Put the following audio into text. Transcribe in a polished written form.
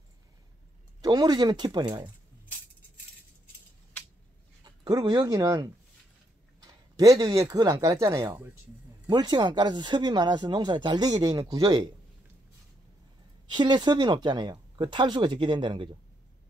쪼무러지면 티번이 와요. 그리고 여기는 베드 위에 그걸 안 깔았잖아요. 멀칭. 멀칭 안 깔아서 습이 많아서 농사가 잘 되게 돼 있는 구조예요. 실내 습이 높잖아요. 그 탈수가 적게 된다는 거죠.